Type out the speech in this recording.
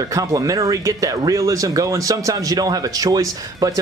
They're complementary. Get that realism going. Sometimes you don't have a choice but to